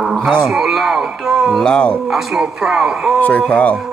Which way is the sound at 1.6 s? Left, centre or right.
Centre.